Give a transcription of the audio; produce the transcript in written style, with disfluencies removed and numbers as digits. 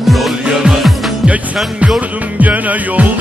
Yol gelmez. Geçen gördüm gene yolda.